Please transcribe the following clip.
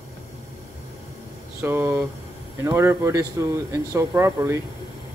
So in order for this to install properly,